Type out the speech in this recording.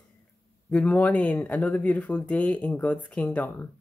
Good morning. Another beautiful day in God's kingdom.